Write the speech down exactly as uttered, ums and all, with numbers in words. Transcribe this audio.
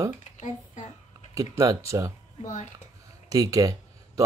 अच्छा। कितना अच्छा? बहुत। ठीक है। तो।